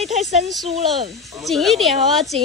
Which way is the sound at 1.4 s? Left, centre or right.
Centre.